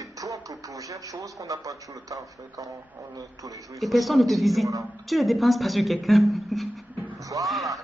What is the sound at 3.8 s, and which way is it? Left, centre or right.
A woman's voice, centre.